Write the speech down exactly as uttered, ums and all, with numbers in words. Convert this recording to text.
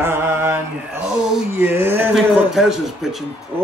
Oh, yeah. I think Cortez is pitching.